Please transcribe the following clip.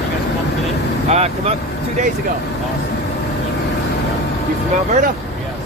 You guys come up today? Come up 2 days ago. Awesome. You from Alberta? Yes.